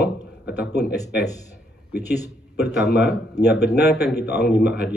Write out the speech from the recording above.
ataupun SS, which is pertama, nya benarkan kita orang nyimak hadiah.